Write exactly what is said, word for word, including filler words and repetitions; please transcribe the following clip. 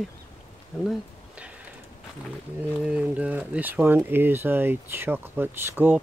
And that. And uh, this one is a chocolate scorpion.